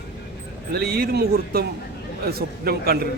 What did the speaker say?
എന്നാൽ ഈ ഒരു മുഹൂർത്തം സ്വപ്നം കണ്ടിട്ടുണ്ട്.